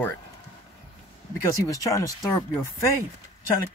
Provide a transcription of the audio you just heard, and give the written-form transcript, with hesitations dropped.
Because he was trying to stir up your faith, trying to